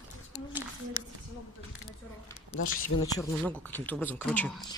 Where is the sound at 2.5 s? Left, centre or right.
Left.